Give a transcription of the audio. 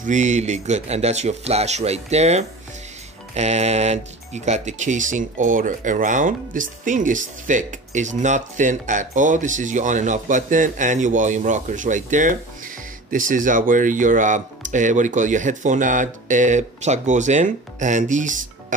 Really good. And that's your flash right there. And you got the casing all around. This thing is thick. It's not thin at all. This is your on and off button and your volume rockers right there. This is where your what do you call it, your headphone plug goes in. And these